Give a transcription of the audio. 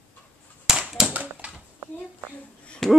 Can you?